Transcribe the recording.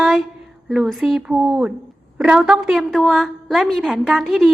ย ลูซี่พูด เราต้องเตรียมตัวและมีแผนการที่ดี